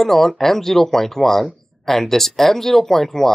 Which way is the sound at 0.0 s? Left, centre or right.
Centre.